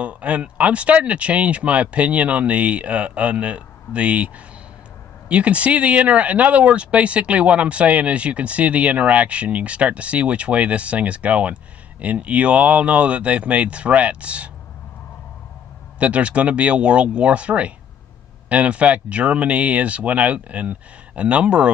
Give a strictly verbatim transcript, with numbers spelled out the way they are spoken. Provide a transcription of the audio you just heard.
And I'm starting to change my opinion on the uh, on the the. You can see the inter. In other words, basically what I'm saying is you can see the interaction. You can start to see which way this thing is going. And you all know that they've made threats that there's gonna be a World War Three. And in fact, Germany has went out and a number of